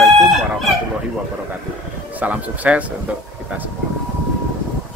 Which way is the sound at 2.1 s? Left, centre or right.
Right.